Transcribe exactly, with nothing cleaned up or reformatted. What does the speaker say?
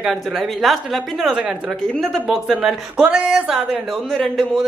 കാണിച്ചുള്ളൂ. I mean last അല്ല, പിന്നെ ഒരു ദിവസം കാണിച്ചുള്ളൂ. ഓക്കെ, ഇന്നത്തെ ബോക്സ് പറഞ്ഞാൽ കുറേ സാധനമുണ്ട്. ഒന്ന് രണ്ട് മൂന്ന്.